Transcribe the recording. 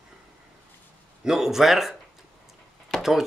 Ну, верх, то.